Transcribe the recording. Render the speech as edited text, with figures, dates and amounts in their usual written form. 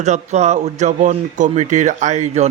যাত্রা উদযাপন কমিটির আয়োজন।